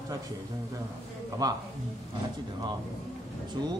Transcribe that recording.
再写一下这样，好不好？啊，还记得哈，竹。